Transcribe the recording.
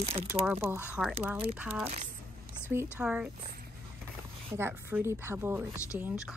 Adorable heart lollipops, SweeTarts. They got Fruity Pebble exchange